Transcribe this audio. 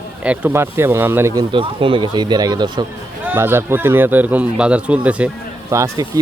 একটু বাড়তি এবং আমদানি কিন্তু একটু কমে গেছে ঈদের আগে। দর্শক, বাজার প্রতিনিয়ত এরকম বাজার চলতেছে। তো আজকে কি